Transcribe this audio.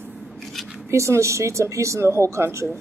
Peace on the streets and peace in the whole country.